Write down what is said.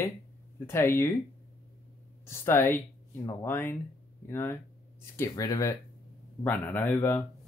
To tell you to stay in the lane, you know, just get rid of it, run it over.